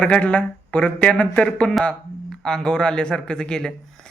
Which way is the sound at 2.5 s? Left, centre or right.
Centre.